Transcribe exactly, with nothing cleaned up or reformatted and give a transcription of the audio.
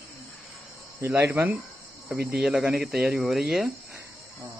ये लाइट बंद, अभी दिए लगाने की तैयारी हो रही है।